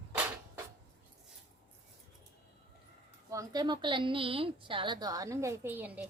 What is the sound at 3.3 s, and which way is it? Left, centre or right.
A woman's voice, centre.